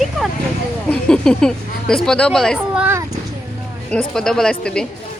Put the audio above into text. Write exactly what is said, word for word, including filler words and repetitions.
Не сподобалось? Гладкі. Не сподобалось тобі?